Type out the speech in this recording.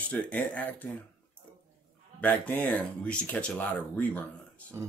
In acting, back then, we used to catch a lot of reruns.